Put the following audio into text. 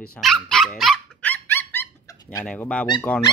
Đi sang hàng thứ bé đây. Nhà này có 3-4 con.